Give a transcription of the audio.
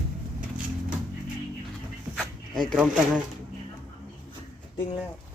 ไอ้กรมตั้งให้ ติ้งแล้ว